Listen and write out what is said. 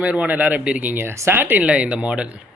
மேர்வான் எல்லாரும் எப்படி இருக்கீங்க? சாட்டினில் இந்த மாடல்.